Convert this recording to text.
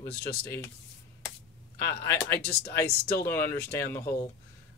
Was just a... I still don't understand the whole